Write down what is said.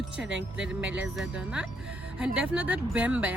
Renkleri meleze döner. Hani Defne de bembeyaz.